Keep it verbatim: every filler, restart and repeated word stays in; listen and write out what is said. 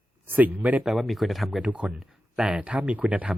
สิงห์ไม่ได้แปลว่ามีคุณธรรมกันทุกคน แต่ถ้ามีคุณธรรม